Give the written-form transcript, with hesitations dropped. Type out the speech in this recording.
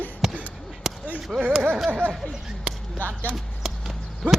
เฮ้ย เฮ้ย เฮ้ย เฮ้ย นานจัง เฮ้ย